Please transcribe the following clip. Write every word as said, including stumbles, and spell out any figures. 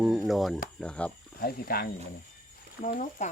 นอนนะครับ ให้สีกลางอยู่มันนี่ มองนกกา